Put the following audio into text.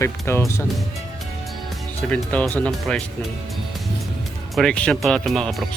5,000. 7,000 ang price nun. Correction pala ito, mga kaprox.